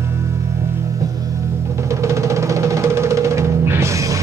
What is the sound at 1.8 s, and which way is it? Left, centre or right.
Music, right.